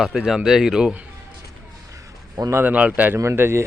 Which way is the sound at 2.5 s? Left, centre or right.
Right.